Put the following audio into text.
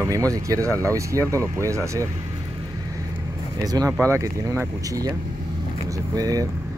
Lo mismo si quieres al lado izquierdo lo puedes hacer. Es una pala que tiene una cuchilla, como se puede ver.